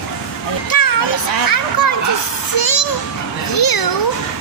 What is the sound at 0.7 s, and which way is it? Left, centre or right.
A child's voice, left.